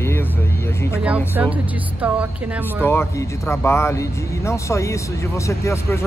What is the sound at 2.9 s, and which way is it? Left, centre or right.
Speech, centre.